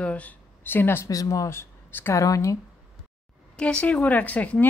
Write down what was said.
Συνασπισμός Σκαρώνη. Και σίγουρα ξεχνιέται.